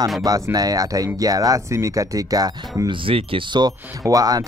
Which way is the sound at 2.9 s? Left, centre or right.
Right.